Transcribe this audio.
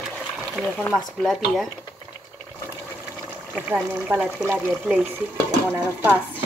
আমি এখন মাছগুলা দিয়া দেখরানি আমি বালাতে লাড়িয়া দিলাইছি। এখন আরো 5